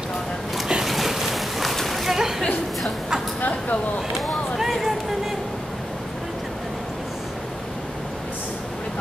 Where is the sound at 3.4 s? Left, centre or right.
Left.